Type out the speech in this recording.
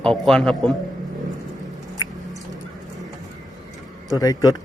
ออกก่อนครับผม ตัวใดจด